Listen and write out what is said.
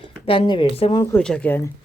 Ben ne verirsem onu koyacak yani.